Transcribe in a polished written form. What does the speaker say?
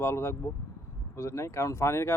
ভালো থাকবো, বুঝলেন নাই? কারণ পানির।